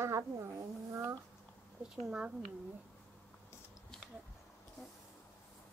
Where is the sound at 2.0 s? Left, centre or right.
Centre.